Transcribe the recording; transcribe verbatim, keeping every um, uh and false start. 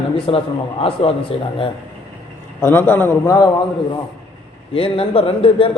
நபி ஸல்லல்லாஹு அலைஹி வஸல்லம் அவங்க ஆசீர்வாதம் செய்தாங்க. அதனால தான் நாங்கள் ரொம்ப நாளாக வாழ்ந்துருக்கிறோம். என் நண்பர் ரெண்டு பேர்.